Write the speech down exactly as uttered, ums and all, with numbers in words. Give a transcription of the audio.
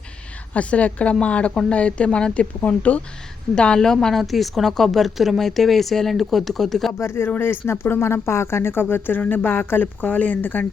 అసలు ఎక్కడ మాడకుండా అయితే మనం తిప్పుకుంటూ దానిలో మనం తీసుకున్న కొబ్బరి తురుము అయితే వేసేయాలండి. కొద్ది కొద్దిగా కొబ్బరి తురుము వేసినప్పుడు మనం పాకాన్ని కొబ్బరి తురుముని బాగా కలుపుకోవాలి. ఎందుకంటే.